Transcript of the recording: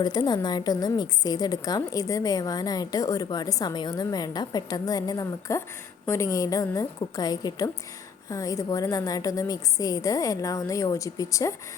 കൊടുത്ത് നന്നായിട്ടൊന്ന് മിക്സ് ചെയ്തെടുക്കാം. ഇത് വേവാനായിട്ട് ഒരുപാട് സമയമൊന്നും വേണ്ട, പെട്ടെന്ന് തന്നെ നമുക്ക് മുരിങ്ങയില ഒന്ന് കുക്കായി കിട്ടും. ഇതുപോലെ നന്നായിട്ടൊന്ന് മിക്സ് ചെയ്ത് എല്ലാം ഒന്ന് യോജിപ്പിച്ച്.